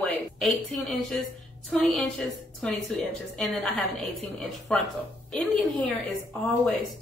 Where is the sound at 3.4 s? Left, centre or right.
Centre.